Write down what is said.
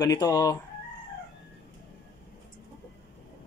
Ganito oh.